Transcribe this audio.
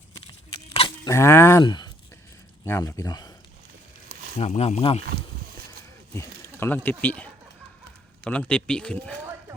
นั่น งามแล้วพี่น้อง งามงามงาม นี่กำลังติปิ กำลังติปิขึ้น